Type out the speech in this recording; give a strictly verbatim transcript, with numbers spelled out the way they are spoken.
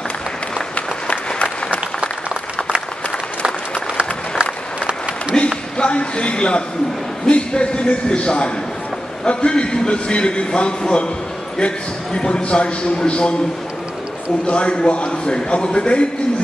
Nicht kleinkriegen lassen, nicht pessimistisch sein. Natürlich tut es weh, wenn in Frankfurt jetzt die Polizeistunde schon um drei Uhr anfängt. Aber bedenken Sie,